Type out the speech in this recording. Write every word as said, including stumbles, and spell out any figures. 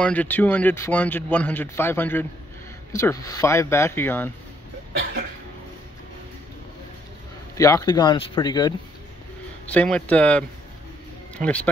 hundred, two hundred, four hundred, one hundred, five hundred. These are five Bakugan. The Octagon is pretty good. Same with uh, the